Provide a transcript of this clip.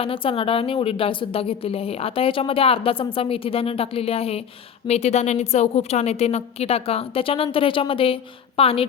चणा डाळ आणि उडीद डाळसुद्धा घेतलेली आहे. आता याच्यामध्ये अर्धा चमचा मेथीदाणे टाकलेले आहे. मेथीदाण्याने चव खूप छान येते, नक्की टाका. त्याच्यानंतर ह्याच्यामध्ये पाणी.